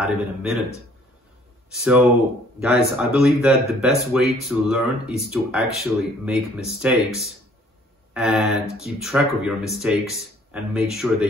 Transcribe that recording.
Not even a minute. So guys, I believe that the best way to learn is to actually make mistakes and keep track of your mistakes and make sure that